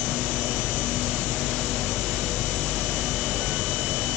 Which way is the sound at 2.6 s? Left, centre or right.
Centre.